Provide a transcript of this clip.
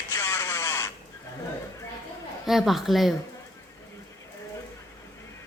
ए पाकलाय.